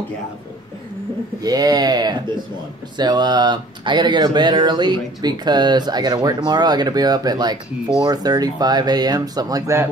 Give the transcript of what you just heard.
Gavel. Yeah. This one. So, I gotta go to bed early because I gotta work tomorrow. I gotta be up at like 4:35 a.m., something like that.